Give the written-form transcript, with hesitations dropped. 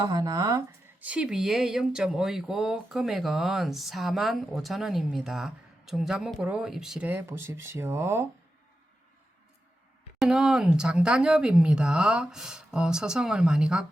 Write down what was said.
하나 12에 0.5이고 금액은 45,000원입니다. 종자목으로 입실해 보십시오. 는 장단엽입니다. 서성을 많이 갖고.